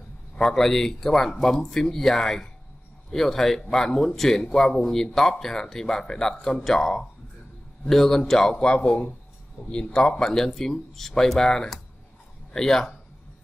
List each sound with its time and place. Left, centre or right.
0.4 s speech: centre